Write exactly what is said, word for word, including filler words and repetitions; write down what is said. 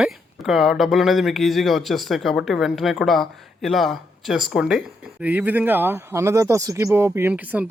ఒక డబ్బులు అనేది మీకు ఈజీగా వచ్చేస్తాయి కాబట్టి వెంటనే కూడా ఇలా చేసుకోండి. ఈ విధంగా అన్నదాత సుఖీభవ పిఎం కిసాన్.